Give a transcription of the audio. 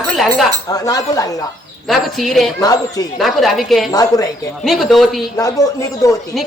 లంగా. నాకు లంగా. నాకు చీరే. నాకు చీర. నాకు రవికే. నాకు రైకే. నీకు దోతి. నీకు దోతి.